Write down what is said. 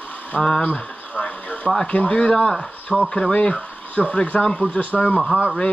But I can do that talking away. So for example, just now my heart rate